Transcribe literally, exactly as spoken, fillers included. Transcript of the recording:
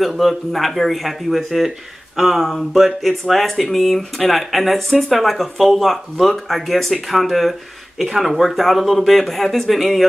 Good look, not very happy with it. Um, but it's lasted me, and I and that since they're like a faux lock look, I guess it kind of it kind of worked out a little bit. But had this been any